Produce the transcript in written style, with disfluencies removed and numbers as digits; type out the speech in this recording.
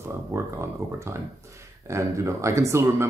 work on over time. And, you know, I can still remember.